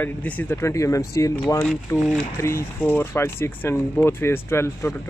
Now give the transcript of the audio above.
This is the 20 mm steel, 1 2 3 4 5 6, and both ways 12, total.